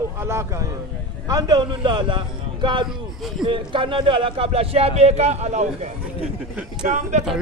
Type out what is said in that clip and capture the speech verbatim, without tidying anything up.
Ala k'an ye. An denw la la k'adu kana de ala kabila siya bɛɛ ka Ala o kɛ. K'an bɛɛ ka.